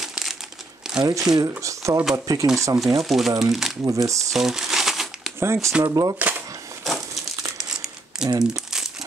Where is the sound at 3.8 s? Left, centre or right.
Right.